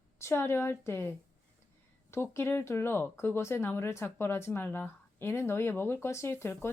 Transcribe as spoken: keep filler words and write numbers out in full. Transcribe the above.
취하려 할 때에 도끼를 둘러 그곳의 나무를 작벌하지 말라. 이는 너희의 먹을 것이 될.